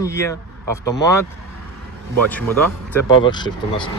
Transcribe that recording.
Є, автомат. Бачимо, да? Це PowerShift у нас.